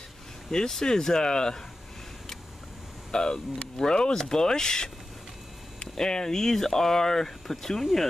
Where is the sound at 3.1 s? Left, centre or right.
Left; by 7.8 s centre.